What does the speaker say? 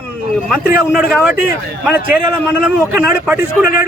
మంత్రిగా ఉన్నాడు కాబట్టి మన చేర్యాల మండలం ఒక్కనాడు పట్టించుకున్నాడు.